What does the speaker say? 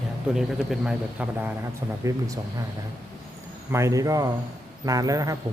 ตัวนี้ก็จะเป็นไมค์แบบธรรมดานะครับสำหรับเวฟ125นะครับ ไมค์นี้ก็นานแล้วนะครับผม